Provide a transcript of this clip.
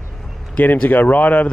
Get him to go right over.